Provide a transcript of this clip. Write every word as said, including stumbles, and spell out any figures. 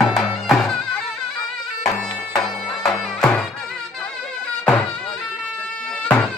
(no speech)